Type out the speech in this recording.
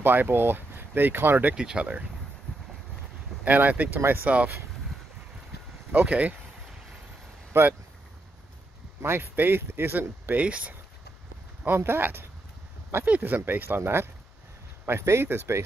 Bible, they contradict each other. And I think to myself, okay, but my faith isn't based on that. My faith isn't based on that. My faith is based